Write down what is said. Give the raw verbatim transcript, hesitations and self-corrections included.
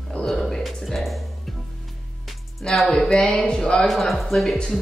A little bit today. Now with bangs, you always wanna flip it to